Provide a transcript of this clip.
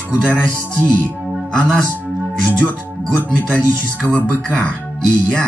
Куда расти, а нас ждет год металлического быка. И я,